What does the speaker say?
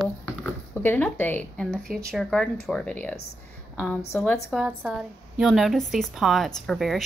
We'll get an update in the future garden tour videos. So let's go outside. You'll notice these pots are very